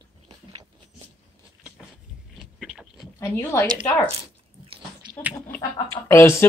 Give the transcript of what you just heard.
And you like it dark.